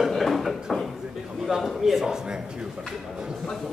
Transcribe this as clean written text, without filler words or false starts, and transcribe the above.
2番見えそうですね。9から。